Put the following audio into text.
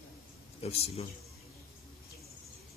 Epsilon.